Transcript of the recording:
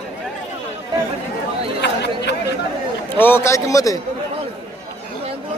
हो, काय किंमत आहे?